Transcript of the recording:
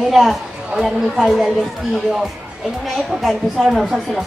Era o la minifalda, el vestido. En una época empezaron a usarse las